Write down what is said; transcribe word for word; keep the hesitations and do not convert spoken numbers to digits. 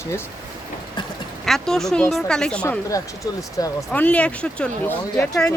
শেষ। এত সুন্দর কালেকশন। মাত্র একশো চল্লিশ টাকা। অনলি একশো চল্লিশ, যেটাই।